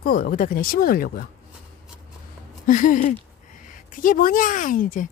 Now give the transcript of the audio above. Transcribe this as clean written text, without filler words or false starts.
여기다 그냥 심어 놓으려고요. 그게 뭐냐 이제.